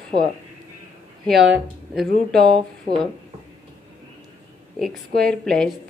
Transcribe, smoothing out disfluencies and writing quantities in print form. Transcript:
Here root of x square plus